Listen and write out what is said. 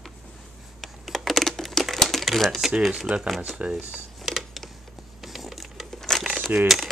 Look at that serious look on his face. Serious.